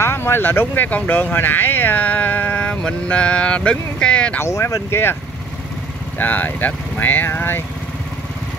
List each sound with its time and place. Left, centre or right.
0.0 s speech: left; by 4.4 s centre
4.4 s speech: left
6.1 s speech: left